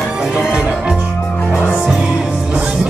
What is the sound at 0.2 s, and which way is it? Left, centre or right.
Music, centre.